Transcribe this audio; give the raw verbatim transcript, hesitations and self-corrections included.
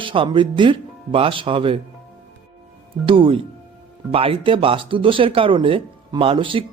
সমৃদ্ধির বাস হবে। দুই, বাড়িতে বাস্তুদোষের কারণে মানসিক।